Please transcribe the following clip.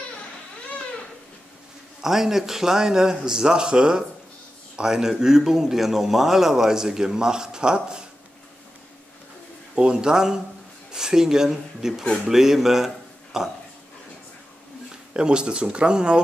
Eine kleine Sache, eine Übung, die er normalerweise gemacht hat, und dann fingen die Probleme an. Er musste zum Krankenhaus.